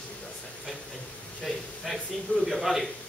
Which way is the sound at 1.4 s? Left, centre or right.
Centre.